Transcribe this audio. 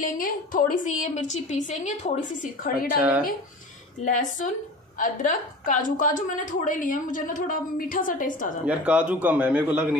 लेंगे, थोड़ी सी ये मिर्ची पीसेंगे, थोड़ी सी खड़ी डालेंगे, लहसुन, अदरक, काजू। काजू मैंने थोड़े लिए हैं, मुझे ना थोड़ा मीठा सा टेस्ट आ जाता है। यार काजू कम है, मेरे को लग नहीं।